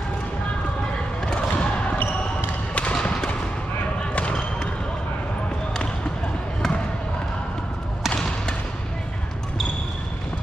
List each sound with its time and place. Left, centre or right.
1.2 s music: left
2.9 s basketball bounce: left